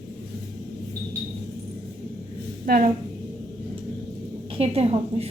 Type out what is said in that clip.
দাঁড়াও, খেতে হবে।